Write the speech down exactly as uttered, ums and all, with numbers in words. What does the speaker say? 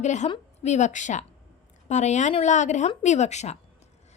ആഗ്രഹം വിവക്ഷ. പറയാനുള്ള ആഗ്രഹം വിവക്ഷ.